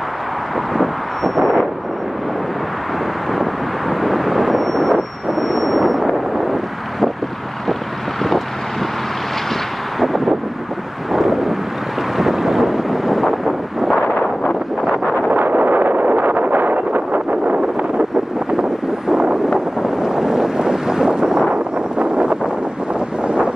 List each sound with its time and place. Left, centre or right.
0.7 s vehicle: centre
4.0 s vehicle: centre
9.9 s a sound: centre
11.1 s wind noise: centre
15.3 s wind noise: right
17.3 s wind noise: right
18.6 s vehicle: centre
19.5 s wind noise: centre